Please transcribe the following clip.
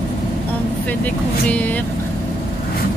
On vous fait découvrir.